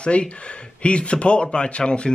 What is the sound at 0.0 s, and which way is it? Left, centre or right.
Speech, left.